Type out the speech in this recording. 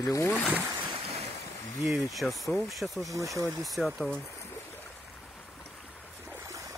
Миллион. 9 часов, сейчас уже начало 10-го.